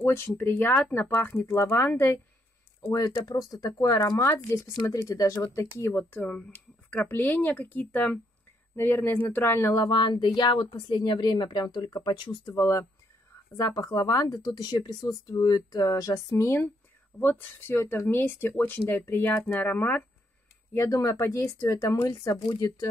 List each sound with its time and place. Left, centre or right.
0.0 s speech: left
2.8 s speech: left
5.8 s speech: left
6.2 s speech: centre
7.1 s speech: left
9.8 s speech: left
11.1 s speech: left
12.5 s speech: left
14.2 s speech: left
16.3 s speech: left
20.7 s speech: left